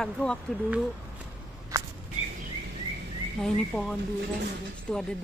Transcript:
Waktu dulu. Nah, ini pohon durian ya guys. Tuh ada.